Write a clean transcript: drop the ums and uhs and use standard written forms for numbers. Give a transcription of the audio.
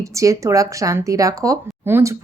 છે, થોડાક શાંતિ રાખો, હું જ.